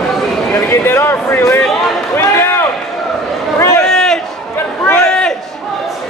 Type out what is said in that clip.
Gotta get that arm free, Lynn. Wing down. Bridge. Got a bridge.